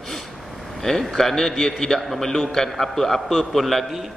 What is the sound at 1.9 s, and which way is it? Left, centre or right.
A man's voice, centre.